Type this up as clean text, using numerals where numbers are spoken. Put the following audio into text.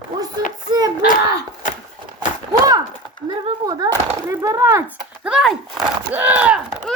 Ось оце бо. О! Не рвемо, да? Прибирать! Давай! А!